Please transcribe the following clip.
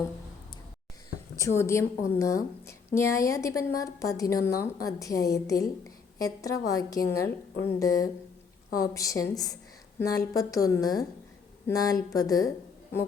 ചോദ്യം 1. ന്യായാധിപന്മാർ 11-ാം അധ്യായത്തിൽ എത്ര വാക്യങ്ങൾ ഉണ്ട്? ഓപ്ഷൻസ്: 41, 40.